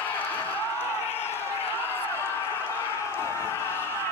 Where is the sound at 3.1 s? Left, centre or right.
Left.